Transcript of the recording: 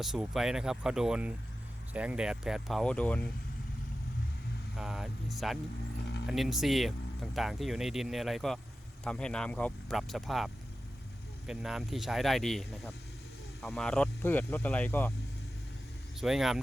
สูบไว้นะครับเขาโดนแสงแดดแผดเผาโดน สารอนินทรีย์ต่างๆ ที่อยู่ในดินในอะไรก็ทำให้น้ำเขาปรับสภาพ เป็นน้ำที่ใช้ได้ดีนะครับ เอามารดพืชรดอะไรก็ สวยงาม